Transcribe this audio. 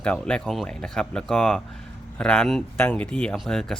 เก่าแลกของใหม่นะครับ แล้วก็ ร้านตั้งอยู่ที่อำเภอกระ